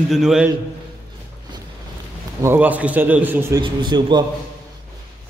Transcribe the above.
De Noël. On va voir ce que ça donne, si on se fait expulser ou pas.